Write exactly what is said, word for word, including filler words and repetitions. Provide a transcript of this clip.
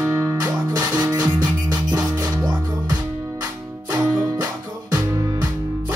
Waka, waka, waka, waka.